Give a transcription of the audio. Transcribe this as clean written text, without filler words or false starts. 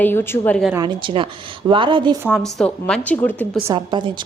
యూట్యూబర్గా రాణించిన వారాది ఫార్మ్స్తో మంచి గుర్తింపు సంపాదించుకున్నారు.